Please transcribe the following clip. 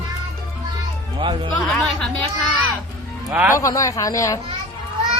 กล้องกันหน่อยค่ะแม่ค่ะ ต้องขอหน่อยค่ะแม่